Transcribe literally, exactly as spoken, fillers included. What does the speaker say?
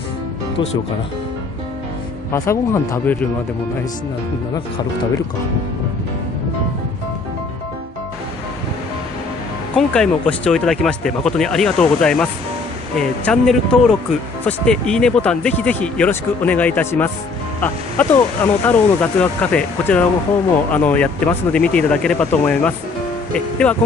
どうしようかな。朝ごはん食べるまでもないしな、なんか軽く食べるか。今回もご視聴いただきまして誠にありがとうございます。えー、チャンネル登録、そしていいねボタン、ぜひぜひよろしくお願いいたします。あ、あと、あの、太郎の雑学カフェ、こちらの方もあのやってますので見ていただければと思います。え、では。